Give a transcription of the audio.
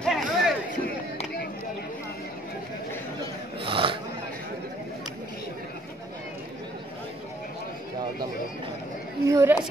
Iya, rek.